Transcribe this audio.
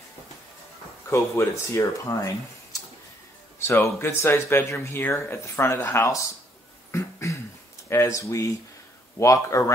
Covewood at SierraPine. So good sized bedroom here at the front of the house. As we walk around.